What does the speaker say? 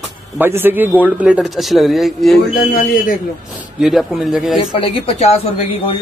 भाई जैसे कि गोल्ड प्लेट अच्छी लग रही है, ये गोल्डन वाली ये देख लो, ये भी आपको मिल जाएगी। ये पड़ेगी 50 रुपए की गोल्डन।